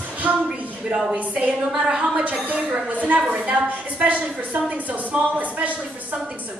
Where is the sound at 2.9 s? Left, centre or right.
Right.